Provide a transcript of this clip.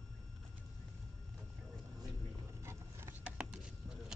That was I think we. Yes.